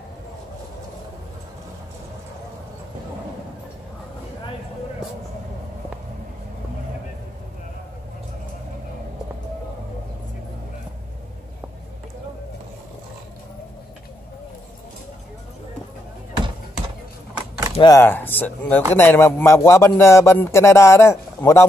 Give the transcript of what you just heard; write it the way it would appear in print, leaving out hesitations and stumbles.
À, cái này mà qua bên Canada đó, mùa đông.